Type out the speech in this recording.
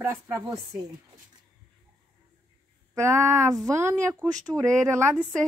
Abraço pra você. Pra Vânia Costureira, lá de